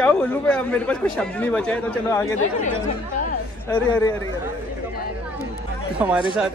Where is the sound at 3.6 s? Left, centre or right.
Centre.